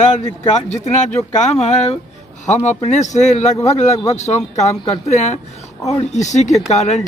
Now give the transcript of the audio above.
जितना जो काम है हम अपने से लगभग लगभग सब काम करते हैं और इसी के कारण।